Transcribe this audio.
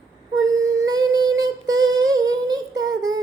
உன்னை நினைத்தே இனித்தது.